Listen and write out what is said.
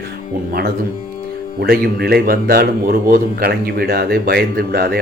உன் மனதும் உடையும் நிலை வந்தாலும் ஒருபோதும் கலங்கி விடாதே, பயந்து விடாதே.